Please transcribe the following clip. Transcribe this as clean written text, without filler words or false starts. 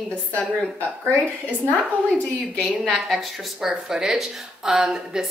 The sunroom upgrade is not only do you gain that extra square footage on this